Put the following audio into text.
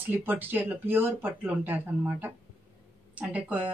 పట్టు చీరలు ప్యూర్ పట్టులు ఉంటాయి అన్నమాట. అంటే.